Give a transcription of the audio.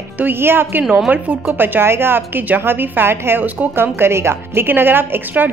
तो ये आपके नॉर्मल फूड को पचाएगा, आपके जहां भी फैट है उसको कम करेगा। लेकिन अगर आप एक्स्ट्रा